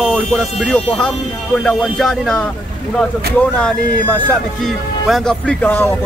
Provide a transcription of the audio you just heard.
Ulikuwa unasubiriwa kwa hamu kwenda uwanjani na unachokiona ni mashabiki wa Yanga Afrika hawa.